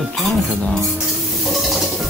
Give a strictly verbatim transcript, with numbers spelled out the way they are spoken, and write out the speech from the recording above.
这样子的。